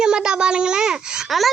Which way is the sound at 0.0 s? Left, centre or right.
Centre.